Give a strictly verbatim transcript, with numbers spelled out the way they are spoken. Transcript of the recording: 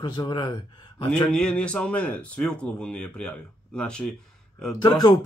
Zaboravio. A čak- Nije, nije, nije samo mene, svi u klubu nije prijavio. Znači, e, Trka u